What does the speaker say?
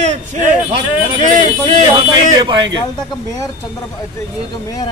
हम नहीं दे पाएंगे। कल तक मेयर चंद्र, ये जो मेयर।